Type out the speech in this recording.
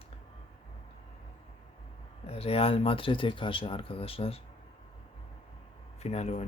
Real Madrid'e karşı arkadaşlar finali.